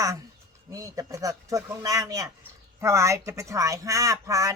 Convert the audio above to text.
นี่จะไปชุดของนางเนี่ย ถวายจะไปถวาย5,000